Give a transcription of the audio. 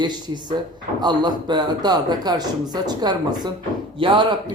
Geçtiyse Allah daha da karşımıza çıkarmasın. Ya Rabbi.